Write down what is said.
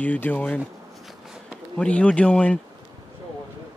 You doing? What are you doing?